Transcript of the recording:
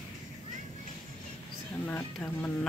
Sana ada menara.